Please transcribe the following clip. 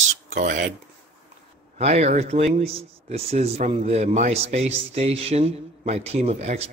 Go ahead. Hi, Earthlings. This is from the MySpace Station, my team of experts.